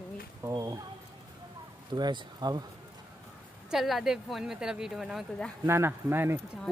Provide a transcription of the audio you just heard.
ओ तो गाइस अब चल ला दे फोन में तेरा वीडियो बनाओ तो जा। ना ना मैं नहीं।